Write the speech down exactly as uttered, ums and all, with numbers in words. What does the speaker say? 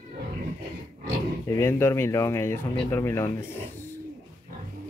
Es bien dormilón, ellos son bien dormilones.